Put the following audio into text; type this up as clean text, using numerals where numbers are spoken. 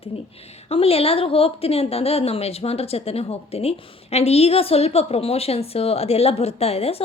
ಆಮೇಲೆ ಎಲ್ಲಾದರೂ ಹೋಗ್ತೀನಿ ಅಂತಂದರೆ ಅದು ನಮ್ಮ ಯಜಮಾನ್ರ ಜೊತೆನೇ ಹೋಗ್ತೀನಿ. ಆ್ಯಂಡ್ ಈಗ ಸ್ವಲ್ಪ ಪ್ರಮೋಷನ್ಸು ಅದೆಲ್ಲ ಬರ್ತಾ ಇದೆ. ಸೊ.